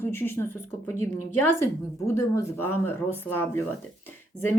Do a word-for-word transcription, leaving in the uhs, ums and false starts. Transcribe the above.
Ключично-соскоподібні м'язи ми будемо з вами розслаблювати.